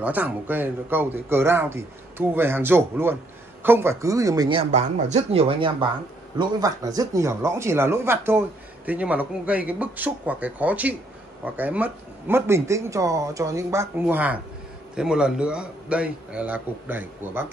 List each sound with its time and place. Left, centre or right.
0.0 s a man's voice: centre